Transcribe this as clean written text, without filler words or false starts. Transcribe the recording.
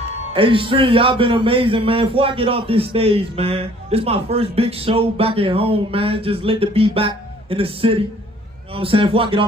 H Street, y'all been amazing, man. Before I get off this stage, man, this is my first big show back at home, man. Just lit to be back in the city. You know what I'm saying? Before I get off